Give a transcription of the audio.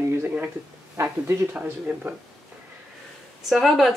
You're using active digitizer input. So how about